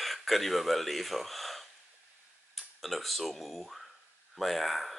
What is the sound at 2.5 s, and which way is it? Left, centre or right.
Speech, centre.